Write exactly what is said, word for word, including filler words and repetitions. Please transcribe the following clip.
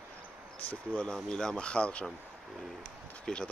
תסתכלו על המילה מחר שם, תפקיד.